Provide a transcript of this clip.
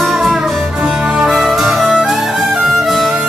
(no speech)